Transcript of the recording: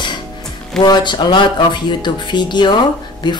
Watch a lot of YouTube video.